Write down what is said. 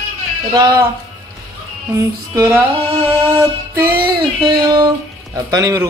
मुस्कुराते हो। तनी में।